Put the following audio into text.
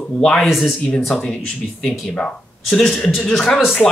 Why is this even something that you should be thinking about? So there's kind of a